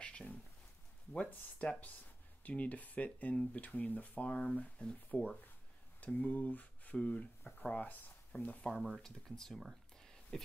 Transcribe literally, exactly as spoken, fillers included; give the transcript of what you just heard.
What steps do you need to fit in between the farm and fork to move food across from the farmer to the consumer? If